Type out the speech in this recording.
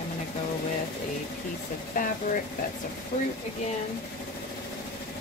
I'm going to go with a piece of fabric that's a fruit again.